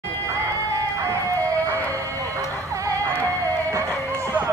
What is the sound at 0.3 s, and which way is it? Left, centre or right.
Music, right.